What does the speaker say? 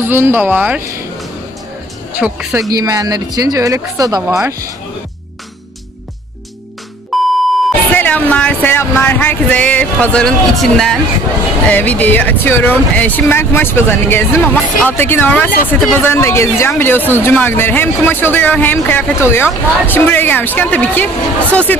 Uzun da var. Çok kısa giymeyenler için şöyle kısa da var. Selamlar, selamlar herkese, pazarın içinden videoyu açıyorum. Şimdi ben kumaş pazarını gezdim ama alttaki normal sosyete pazarını da gezeceğim. Biliyorsunuz cuma günleri hem kumaş oluyor hem kıyafet oluyor. Şimdi buraya gelmişken tabii ki sosyete